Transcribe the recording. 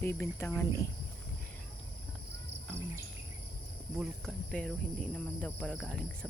Bibintangan eh ang bulkan, pero hindi naman daw pala galing sa